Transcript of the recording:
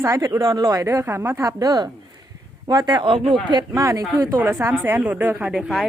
สายเพชรอุดรลอยเด้อค่ะ มาทับเด้อ ว่าแต่ออกลูกเพชรมานี่คือตัวละ300,000โหลดเด้อค่ะได้ขาย